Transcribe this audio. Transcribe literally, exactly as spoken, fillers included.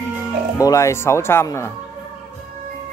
Bộ này sáu trăm rồi.